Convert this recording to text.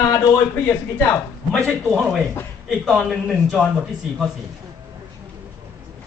โดยพระเยซูคริสต์เจ้าไม่ใช่ตัวของเราเอง อีกตอนหนึ่ง1 จอห์นบทที่4ข้อ4